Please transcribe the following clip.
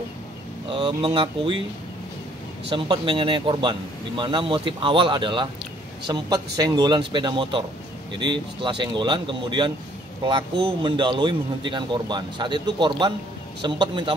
Mengakui sempat menganiaya korban, di mana motif awal adalah sempat senggolan sepeda motor. Jadi setelah senggolan kemudian pelaku mendahului menghentikan korban. Saat itu korban sempat minta